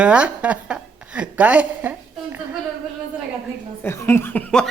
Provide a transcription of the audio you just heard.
काय? तुमचं बोलून बोलूनच रगात निघलं असेल.